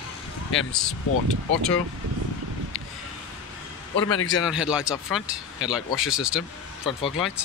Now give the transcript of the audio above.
M Sport Auto. Automatic xenon headlights up front, headlight washer system, front fog lights.